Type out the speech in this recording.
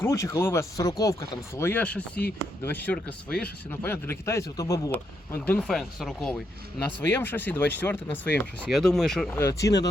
Круче, коли у вас 40-ка там своє шасі, 24 своє шасі, ну понятно, для китайців то бабло. Вон Донфенг 40 на своєму шасі, 24 на своєму шасі. Я думаю, що ціни на